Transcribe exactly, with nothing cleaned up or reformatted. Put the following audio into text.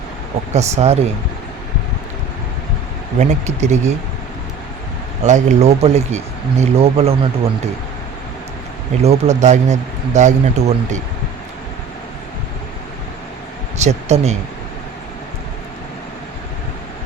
ఒక్కసారి వెనక్కి తిరిగి, అలాగే లోపలికి, నీ లోపల ఉన్నటువంటి, నీ లోపల దాగిన దాగినటువంటి చెత్తని.